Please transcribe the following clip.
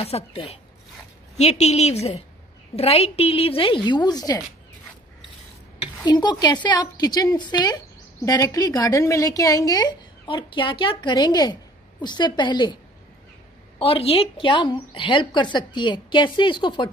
सकते हैं। ये टी लीव्स है, dried tea leaves है, यूज्ड है। इनको कैसे आप किचन से डायरेक्टली गार्डन में लेके आएंगे और क्या क्या करेंगे उससे पहले, और ये क्या हेल्प कर सकती है, कैसे इसको।